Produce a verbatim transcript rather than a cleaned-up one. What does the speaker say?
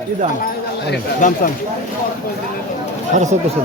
কি দাম? দাম চান? সাড়ে চোদ্দশো।